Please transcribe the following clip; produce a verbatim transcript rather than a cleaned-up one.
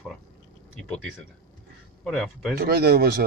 Φορά. Υποτίθεται. Ωραία, αφού παίζει. Το καλύτερο βάζεις.